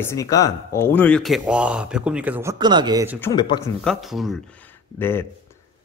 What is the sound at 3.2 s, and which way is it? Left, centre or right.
Speech, centre.